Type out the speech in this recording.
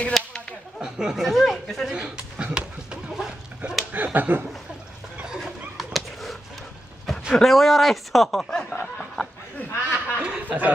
Lek kowe ora iso.